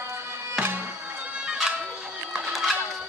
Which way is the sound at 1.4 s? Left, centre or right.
Centre.